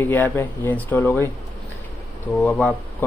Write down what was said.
की ऐप है, ये इंस्टॉल हो गई। तो अब आपको।